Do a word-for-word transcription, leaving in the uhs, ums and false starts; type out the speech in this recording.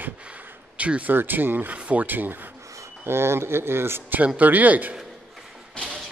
two thirteen fourteen. And it is ten thirty-eight.